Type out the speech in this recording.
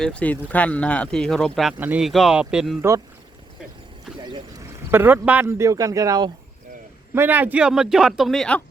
FC ทุกท่านนะฮะที่เคารพรัก อันนี้ก็เป็นรถบ้านเดียวกันกับเรา ไม่น่าเชื่อมาจอดตรงนี้ เอ้า